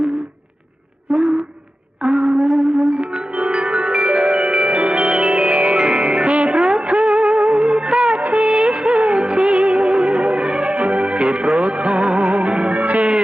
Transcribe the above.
কে প্রথম কাছে এসেছে, কে প্রথম।